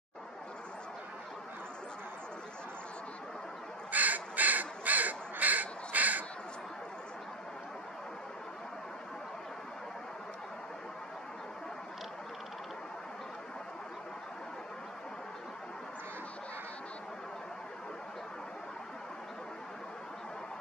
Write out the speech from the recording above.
(no speech)